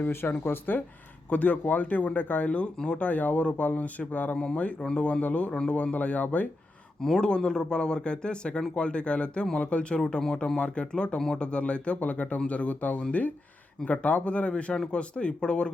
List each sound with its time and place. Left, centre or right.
0.0 s speech: left
1.3 s a man's voice: left
7.0 s a man's voice: centre